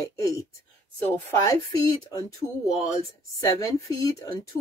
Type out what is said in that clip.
8. So 5 feet on two walls, 7 feet on two